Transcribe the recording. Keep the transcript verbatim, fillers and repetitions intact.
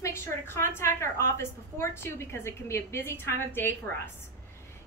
Make sure to contact our office before two because it can be a busy time of day for us.